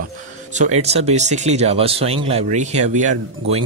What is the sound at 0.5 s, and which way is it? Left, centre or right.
Speech, right.